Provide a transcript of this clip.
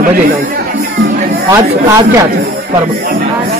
बजे। आज क्या छ पर्व?